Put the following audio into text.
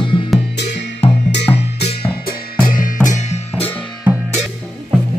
(no speech)